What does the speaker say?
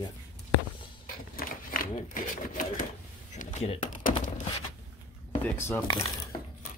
All right, good. I got it. Trying to get it fix up the.